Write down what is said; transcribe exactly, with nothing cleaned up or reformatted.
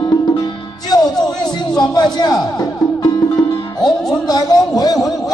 照主一心转拜请，王春大公回魂。